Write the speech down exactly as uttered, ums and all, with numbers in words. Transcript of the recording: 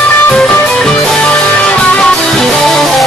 (no speech)